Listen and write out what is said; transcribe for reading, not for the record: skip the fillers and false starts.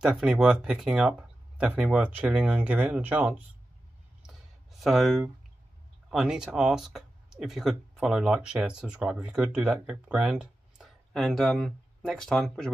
Definitely worth picking up, definitely worth chilling and giving it a chance. So I need to ask if you could follow, like, share, subscribe. If you could do that, grand. And next time, which will